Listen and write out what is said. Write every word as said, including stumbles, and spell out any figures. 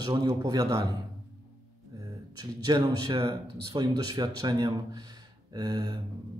Że oni opowiadali, czyli dzielą się swoim doświadczeniem.